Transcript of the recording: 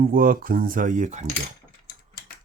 근 사이의 간격.